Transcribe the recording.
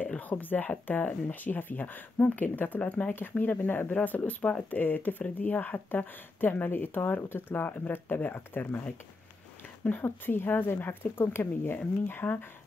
الخبزة حتى نحشيها فيها. ممكن إذا طلعت معك خميرة براس الأصبع تفرديها حتى تعملي إطار وتطلع مرتبة أكتر معك. بنحط فيها زي ما حكيت لكم كمية منيحة.